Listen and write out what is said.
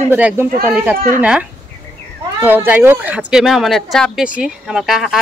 ধরে একদম টোটালি কাজ করি না। তো যাই হোক, আজকে মেহমানের চাপ বেশি, আমার।